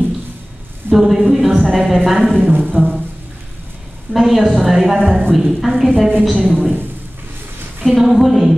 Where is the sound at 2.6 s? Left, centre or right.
Left.